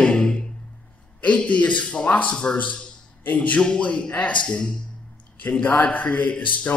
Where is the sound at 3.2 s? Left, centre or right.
Left.